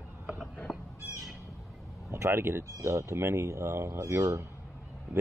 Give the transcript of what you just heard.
I try to get it to many of your